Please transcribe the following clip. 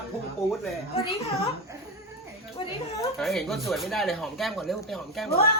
พุ่งปูดเลย สวัสดีครับ สวัสดีครับ เห็นคนสวยไม่ได้เลยหอมแก้มก่อนเร็วไปหอมแก้มก่อน